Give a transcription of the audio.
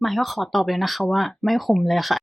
มายก็ขอตอบเลยนะคะว่าไม่คุ้มเลยค่ะ